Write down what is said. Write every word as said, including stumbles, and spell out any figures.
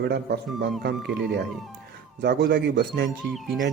दगडांपासून बांधकाम केलेले आहे. जागोजागी बसण्याची, पिण्याची.